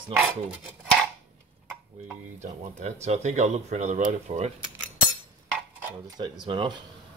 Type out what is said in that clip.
Not cool. We don't want that. So I think I'll look for another rotor for it. So I'll just take this one off.